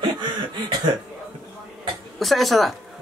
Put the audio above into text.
Usa esa.